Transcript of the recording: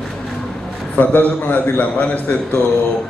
Φαντάζομαι να αντιλαμβάνεστε το